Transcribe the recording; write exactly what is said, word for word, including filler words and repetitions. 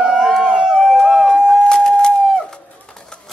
Digga.